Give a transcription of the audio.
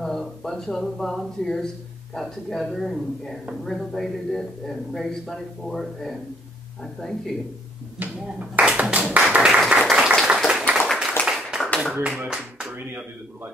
A bunch of other volunteers got together and renovated it and raised money for it, and I thank you. Yeah. Thank you very much. And for any of you that would like